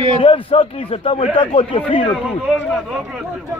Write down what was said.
Bježi, sakri se tamo i tako ti je fino tu.